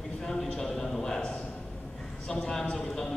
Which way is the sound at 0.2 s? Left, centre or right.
Centre.